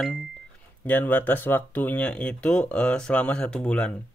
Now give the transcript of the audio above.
Dan batas waktunya itu selama 1 bulan.